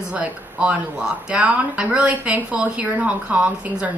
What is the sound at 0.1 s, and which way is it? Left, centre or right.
A woman's voice, centre.